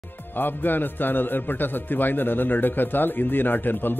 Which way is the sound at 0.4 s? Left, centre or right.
Left.